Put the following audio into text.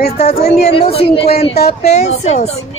Estás vendiendo 50 pesos.